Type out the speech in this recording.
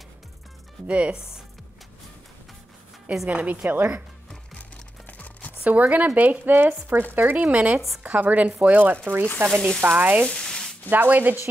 This is gonna be killer. So we're gonna bake this for 30 minutes covered in foil at 375. That way the cheese